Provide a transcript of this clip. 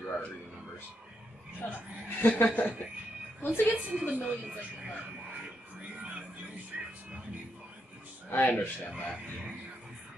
You are at reading numbers. Shut up. Once it gets into the millions, I give up. I understand that.